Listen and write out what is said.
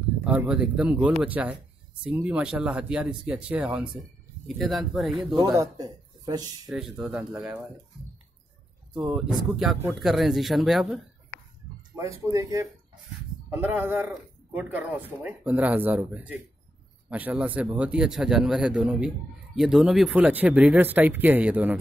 और बहुत एकदम गोल बच्चा है। सिंग भी माशाल्लाह हथियार इसके अच्छे हैं हॉर्न से। कितने दांत पर है ये? दो दांत पे फ्रेश। फ्रेश दो दांत लगाए हुआ है। तो इसको क्या कोट कर रहे हैं जीशान भाई आप? मैं इसको देखिए 15,000 कोट कर रहा हूँ उसको मैं। 15,000 रुपये। जी। माशाल्लाह से बहुत ही अच्छा जानवर है दोनों भी। ये दोनों भी फुल अच्छे ब्रीडर्स टाइप के हैं ये दोनों।